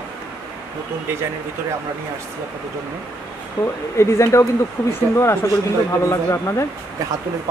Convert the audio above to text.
নতুন ডিজাইনের ভিতরে আমরা নিয়ে আসছি আপনাদের জন্য। তো এই ডিজাইনটাও কিন্তু খুবই সুন্দর, আশা করি কিন্তু ভালো লাগবে আপনাদের। হাতলের।